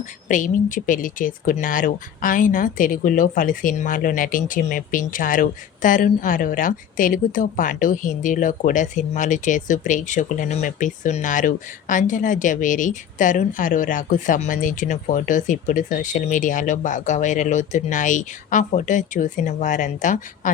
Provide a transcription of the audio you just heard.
ప్రేమించి పెళ్లి చేసుకున్నారు. ఆయన తెలుగులో పలు సినిమాల్లో నటించి మెప్పించారు. తరుణ్ అరోరా తెలుగుతో పాటు హిందీలో కూడా సినిమాలు చేస్తూ ప్రేక్షకులను మెప్పిస్తున్నారు. అంజలా జవేరి, తరుణ్ అరోరాకు సంబంధించిన ఫొటోస్ ఇప్పుడు సోషల్ మీడియాలో బాగా వైరల్ అవుతున్నాయి. ఆ ఫొటోస్ చూసిన వారంతా.